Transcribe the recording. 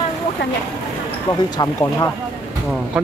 落去參觀下。哦，看。